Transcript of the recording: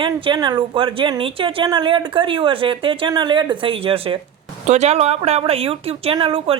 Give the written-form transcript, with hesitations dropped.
Channel ઉપર જે નીચે ચેનલ એડ કર્યું હશે તે ચેનલ એડ થઈ જશે. તો ચાલો, આપણે આપણા યુટ્યુબ ચેનલ ઉપર.